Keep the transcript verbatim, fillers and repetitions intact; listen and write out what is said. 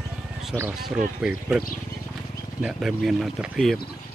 ស្រស់ស្រូបពេលព្រឹកអ្នកដែលមានលទ្ធភាព។